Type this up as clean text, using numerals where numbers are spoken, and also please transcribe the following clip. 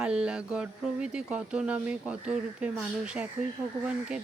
আল্লাহ, god প্রভৃতি কত নামে কত রূপে মানুষ একই ভগবানকে।